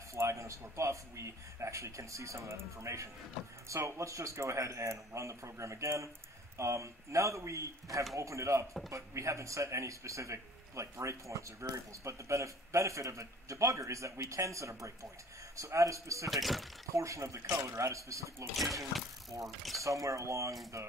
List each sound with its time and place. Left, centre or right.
0.1 s a man's voice: right
16.3 s speech: centre
16.9 s a man's voice: right
18.6 s speech: centre
19.8 s a man's voice: right